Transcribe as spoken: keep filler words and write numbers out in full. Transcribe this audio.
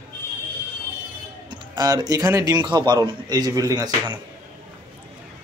আর এখানে ডিম খাওয়া বারণ, এই যে বিল্ডিং আছে এখানে।